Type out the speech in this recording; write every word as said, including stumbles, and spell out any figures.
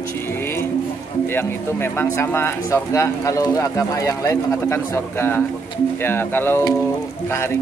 Yang itu memang sama sorga. Kalau agama yang lain mengatakan sorga. Ya, kalau Kaharingan.